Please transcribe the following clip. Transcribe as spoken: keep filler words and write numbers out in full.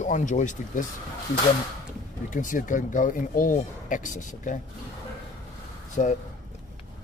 On joystick, this is um, you can see it can go in all axes, okay? So.